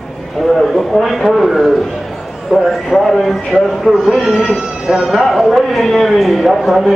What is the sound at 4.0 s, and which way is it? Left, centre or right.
Speech, centre.